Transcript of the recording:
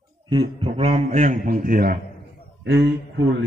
Hi program ei hang hmang thei a, ei khuol.